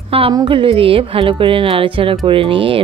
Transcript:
আমগুলো দিয়ে ভালো করে নাড়াচাড়া করে নিয়ে।